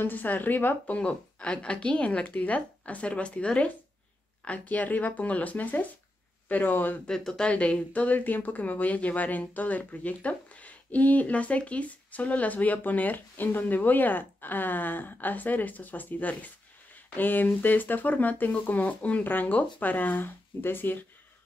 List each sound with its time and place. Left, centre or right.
0.0 s speech: left
0.9 s speech: centre
7.1 s speech: centre; by 21.0 s left